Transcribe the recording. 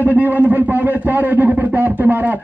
जीवन फल पावे, चारों जुग प्रताप तुम्हारा।